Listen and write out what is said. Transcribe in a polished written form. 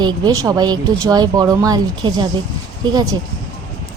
দেখবে সবাই একটু জয় বড় মা লিখে যাবে, ঠিক আছে?